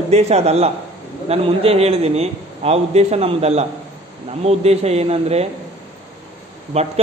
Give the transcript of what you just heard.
ಉದ್ದೇಶ ಅದಲ್ಲ. ನಾನು ಮುಂಚೆ ಹೇಳಿದ್ದೀನಿ, ಆ ಉದ್ದೇಶ ನಮ್ಮದಲ್ಲ. ನಮ್ಮ ಉದ್ದೇಶ ಏನಂದರೆ ಭಟ್ಕಳ.